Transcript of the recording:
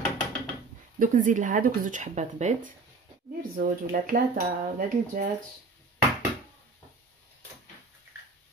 دوك نزيد لها دوك زوج حبات بيض، ندير زوج ولا ثلاثة ولا الدجاج.